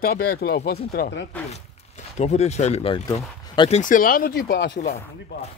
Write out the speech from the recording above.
Tá aberto lá, eu posso entrar? Tranquilo. Então eu vou deixar ele lá, então. Aí tem que ser lá no de baixo, lá. No de baixo.